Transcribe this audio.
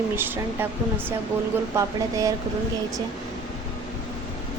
मिश्रण टाकून अशा गोल गोल पापड्या तयार करून घ्यायच्या.